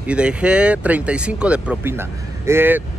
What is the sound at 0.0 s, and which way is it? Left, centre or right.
Speech, centre.